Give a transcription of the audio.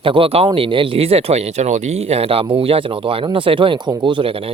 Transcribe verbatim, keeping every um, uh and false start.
တကွက်ကောင်းအနေနဲ့လေးဆယ်ထွက်ရင်ကျွန်တော်ဒီအဲဒါမူရကျွန်တော်သွားရင်နော်နှစ်ဆယ်ထွက်ရင်ခွန်ကိုဆိုတဲ့ကဏ္ဍ။